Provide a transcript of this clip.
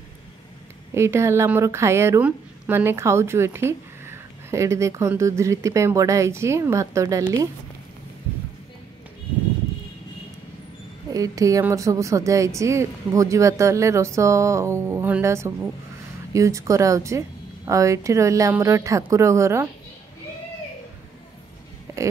ଏଇଟା ହେଲା ଆମର ଖାଇବା ରୁମ୍, ମାନେ ଖାଉଛୁ ଏଠି। ଏଇଠି ଦେଖନ୍ତୁ, ଧୃତି ପାଇଁ ବଢ଼ା ହେଇଛି ଭାତ ଡାଲି। ଏଇଠି ଆମର ସବୁ ସଜା ହେଇଛି। ଭୋଜି ଭାତ ହେଲେ ରସ ଆଉ ହଣ୍ଡା ସବୁ ୟୁଜ୍ କରାହେଉଛି। ଆଉ ଏଠି ରହିଲା ଆମର ଠାକୁର ଘର।